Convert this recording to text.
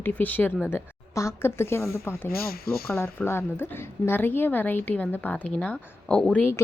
Fish இருந்தது. பார்க்கறதுக்கே வந்து பார்த்திங்கன்னா அவ்வளோ கலர்ஃபுல்லாக இருந்தது. நிறைய வெரைட்டி வந்து பார்த்திங்கன்னா ஒரே.